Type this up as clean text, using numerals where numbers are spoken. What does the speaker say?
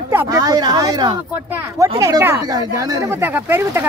1000 1000. கொட்டுக்கா. பெரிய.